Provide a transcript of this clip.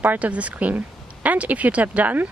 part of the screen. And if you tap done,